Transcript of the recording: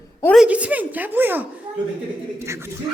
Oraya gitmeyin, gel buraya. Dur bekle bekle bekle.